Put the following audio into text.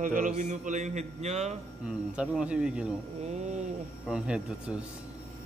Gagalawin mo pala yung head niya. Sabi mo si wiggle mo. Oo. From head to toes.